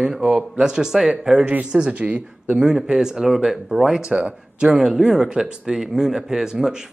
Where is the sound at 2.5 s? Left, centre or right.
Centre.